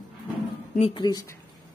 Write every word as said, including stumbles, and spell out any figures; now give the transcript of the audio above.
निकृष्ट।